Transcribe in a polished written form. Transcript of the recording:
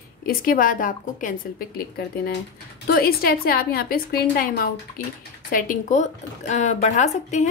इसके बाद आपको कैंसिल पे क्लिक कर देना है। तो इस टाइप से आप यहाँ पे screen time out की सेटिंग को बढ़ा सकते हैं।